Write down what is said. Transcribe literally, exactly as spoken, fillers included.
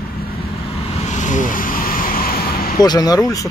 Вот. Кожа на руль,